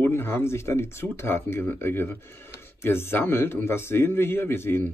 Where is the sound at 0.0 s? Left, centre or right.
Left.